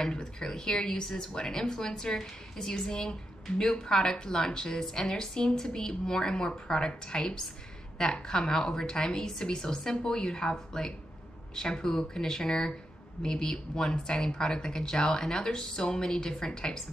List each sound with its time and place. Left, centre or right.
0.4 s speech: left